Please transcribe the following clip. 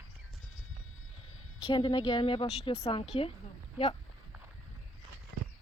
Kendine gelmeye başlıyor sanki. Ya.